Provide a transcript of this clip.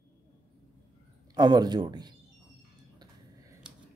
अमर जोड़ी।